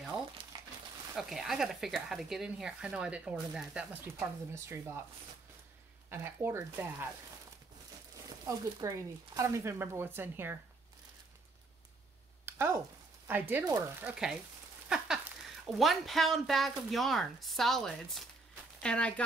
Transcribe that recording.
Okay, I got to figure out how to get in here. I know I didn't order that. That must be part of the mystery box. And I ordered that. Oh, good gravy. I don't even remember what's in here. Oh, I did order. Okay. 1 pound bag of yarn, solids. And I got